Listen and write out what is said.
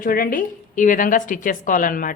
చూడండి, ఈ విధంగా స్టిచ్ చేసుకోవాలన్నమాట.